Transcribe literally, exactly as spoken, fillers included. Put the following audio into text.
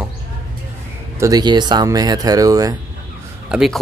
तो देखिए शाम में है, ठहरे हुए हैं अभी।